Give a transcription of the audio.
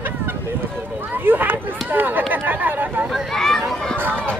You have to stop. I cannot cut up out here. I cannot cut up.